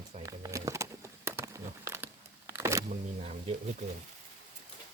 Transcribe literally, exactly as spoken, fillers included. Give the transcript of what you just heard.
ใส่กันยังไง เนาะ มันมีหนามเยอะเหลือเกิน